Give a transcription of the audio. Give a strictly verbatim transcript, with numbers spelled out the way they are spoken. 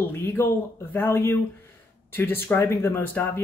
Legal value to describing the most obvious.